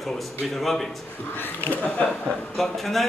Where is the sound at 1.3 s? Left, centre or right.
Left.